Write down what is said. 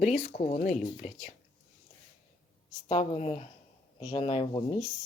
Обрізку вони люблять. Ставимо вже на його місце.